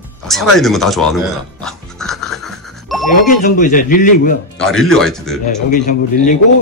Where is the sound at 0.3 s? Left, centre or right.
Centre.